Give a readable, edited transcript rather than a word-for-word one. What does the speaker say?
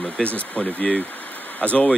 A business point of view. As always,